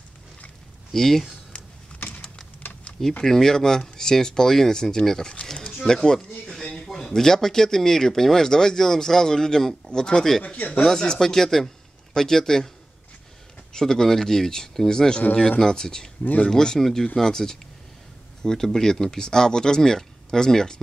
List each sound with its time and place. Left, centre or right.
0.9 s speech: centre
1.5 s a sound: left
3.3 s speech: centre
10.4 s speech: left
10.9 s speech: centre
13.7 s speech: centre